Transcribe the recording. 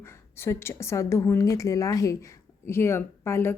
स्वच्छ असा धुवून घेतलेला आहे. हे पालक.